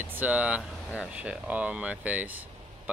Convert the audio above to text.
It's, I got shit all over my face.